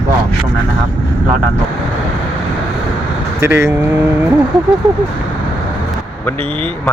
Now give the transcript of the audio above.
บอกตรงนั้นนะครับ เราดันลง จึง วันนี้มา